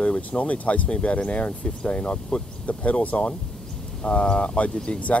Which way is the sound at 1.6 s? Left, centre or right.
Left.